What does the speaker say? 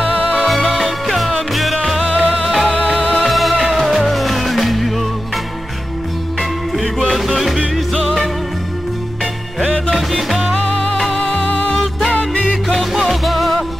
Non cambierà. Io ti guardo in viso ed ogni volta mi commuovo.